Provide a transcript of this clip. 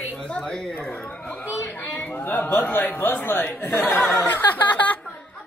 Buzz Lightyear. Not Bud Light, Buzz Light.